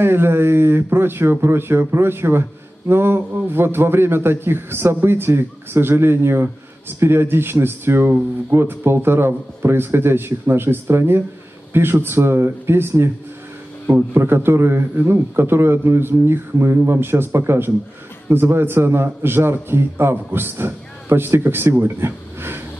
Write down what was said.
И прочего, прочего, прочего. Но вот во время таких событий, к сожалению, с периодичностью в год-полтора происходящих в нашей стране, пишутся песни, вот, про которые, ну, которую одну из них мы вам сейчас покажем. Называется она «Жаркий август», почти как сегодня.